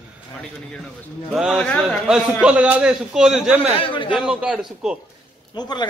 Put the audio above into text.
पानी को नहीं गिरना बस। बस बस। अरे सुक्को लगा दे, सुक्को दे जेब में, जेब में काट सुक्को। मुंह पर लगा।